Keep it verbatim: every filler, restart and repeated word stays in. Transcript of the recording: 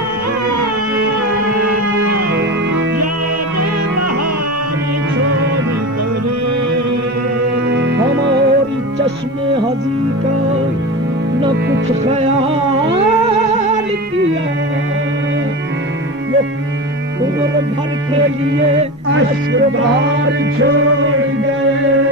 याद बहार छोड़ गए। हमारी चश्मे हजी का न कुछ ख्याल किया, वो उम्र भर के लिए अश्कबार छोड़ गए।